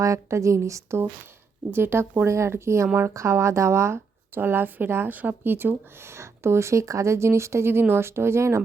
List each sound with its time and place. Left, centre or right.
0.0 s speech: right